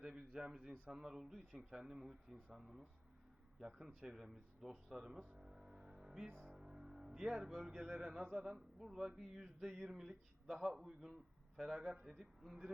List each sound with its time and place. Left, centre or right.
0.0 s a sound: centre
0.3 s a man's voice: centre
5.4 s music: centre
7.5 s a man's voice: centre
7.9 s speech: centre
10.0 s a man's voice: centre